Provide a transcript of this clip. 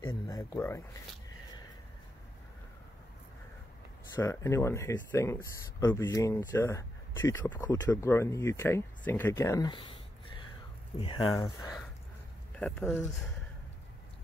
In there growing. So anyone who thinks aubergines are too tropical to grow in the UK, think again. We have peppers.